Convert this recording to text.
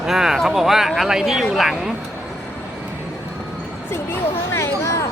เขาบอกว่าอะไรที่อยู่หลัง สิ่งที่อยู่ข้างในก็